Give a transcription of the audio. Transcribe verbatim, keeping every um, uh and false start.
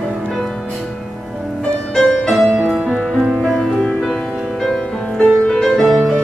(no speech)